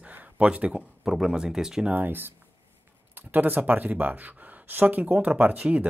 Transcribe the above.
pode ter problemas intestinais, toda essa parte de baixo. Só que em contrapartida,